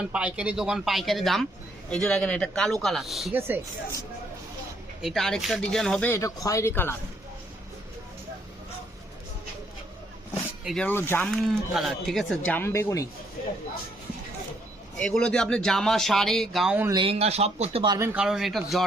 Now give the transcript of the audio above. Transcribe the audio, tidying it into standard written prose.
পাইকারি দোকান, পাইকারি দাম। এই যে দেখেন, এটা কালো কালার, ঠিক আছে? এটা আরেকটা ডিজাইন হবে, এটা খয়েরি কালার। এটা হলো জাম কালার, ঠিক আছে? জাম বেগুনি। এগুলো দিয়ে আপনি জামা, শাড়ি, গাউন, লেহেঙ্গা সব করতে পারবেন, কারণ এটা।